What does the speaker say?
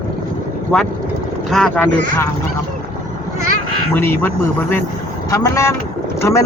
วัดค่าการเดินทางนะครับ มื้อนี้เบิดมื้อเบิดเว็น ถ้าแม่นแล่น